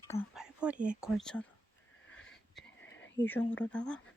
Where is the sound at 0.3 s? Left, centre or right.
Centre.